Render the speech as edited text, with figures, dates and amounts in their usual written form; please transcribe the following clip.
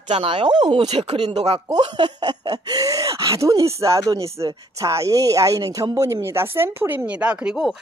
같잖아요. 제크린도 같고. 아도니스, 아도니스. 자, 이 아이는 견본입니다. 샘플입니다. 그리고